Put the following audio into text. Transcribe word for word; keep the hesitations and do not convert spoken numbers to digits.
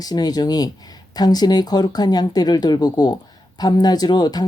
당신의 종이 당신의 거룩한 양떼를 돌보고 밤낮으로.